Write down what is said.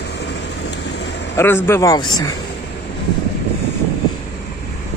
Розбивався.